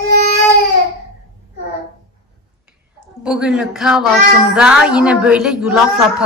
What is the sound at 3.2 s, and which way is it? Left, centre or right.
A child's voice, centre.